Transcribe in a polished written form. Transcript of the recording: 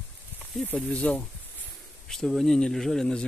И подвязал, чтобы они не лежали на земле.